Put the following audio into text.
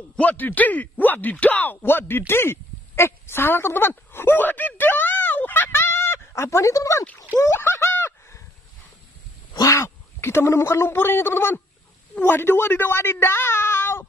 Wadidi, wadidaw, wadidi. Salah teman-teman. Wadidaw. Apa nih teman-teman? Wow, kita menemukan lumpur ini teman-teman. Wadidaw, wadidaw, wadidaw.